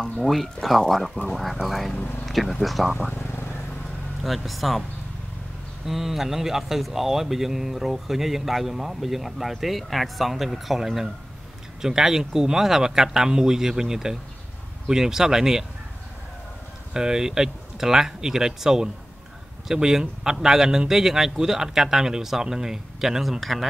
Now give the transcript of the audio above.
មួយខុសអត់លោកគ្រូអាកន្លែងចំណុចប្រសព? ចំណុចប្រសពអាហ្នឹងវាអត់ទៅល្អហើយបើយើងរកឃើញហើយយើងដៅវាមកបើយើងអត់ដៅទេអាចសង់ទៅវាខុសឡើងហ្នឹងជួនកាលយើងគូមកថាបើកាត់តាមមួយជាវិញទៅព្រោះចំណុចប្រសពឡើងនេះហើយ x កន្លះ y 0អញ្ចឹងបើយើងអត់ដៅអាហ្នឹងទេយើងអាចគូទៅអត់កាត់តាមចំណុចប្រសពហ្នឹងទេចាហ្នឹងសំខាន់ដែរ។